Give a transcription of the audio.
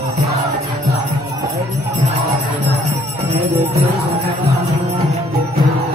Hare Krishna.